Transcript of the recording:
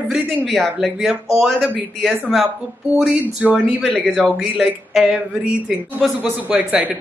Everything we have, like we have all the BTS. मैं आपको पूरी जर्नी पे लेके जाऊंगी, like everything. Super super super excited.